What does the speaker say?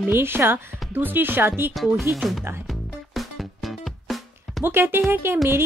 हमेशा दूसरी शादी को ही चुनता है। वो कहते हैं कि मेरी